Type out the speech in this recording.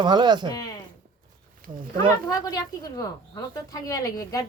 ভালো আছে? হ্যাঁ। তোমার আমরা ভয় করি আর কি করবো, আমার তো থাকিবা লাগবে।